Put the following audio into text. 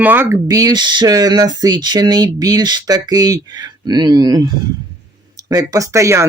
Смак більш насичений, більш такий, як постоянний.